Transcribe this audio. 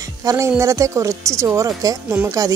കാരണം ഇന്നലത്തെ കുറച്ച് ചോറൊക്കെ നമുക്കത്.